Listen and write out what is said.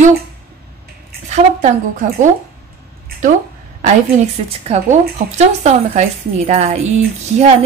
뉴욕 사법당국하고 또 아이피닉스 측하고 법정 싸움에 가 있습니다. 이 기한을.